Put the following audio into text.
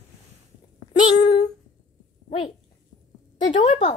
Ning! Wait, the doorbell.